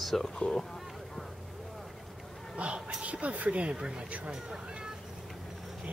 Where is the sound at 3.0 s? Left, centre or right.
Right.